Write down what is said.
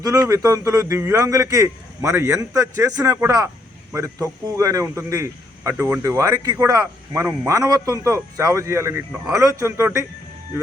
వృద్ధులు, వితంతులు, దివ్యాంగులకి మనం ఎంత చేసినా కూడా మరి తక్కువగానే ఉంటుంది. అటువంటి వారికి కూడా మనం మానవత్వంతో సేవ చేయాలనే ఆలోచనతోటి.